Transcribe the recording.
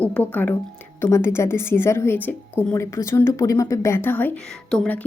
উপকারও। তোমাদের যাদের সিজার হয়েছে, কোমরে প্রচণ্ড পরিমাপে ব্যথা হয়, তোমরা।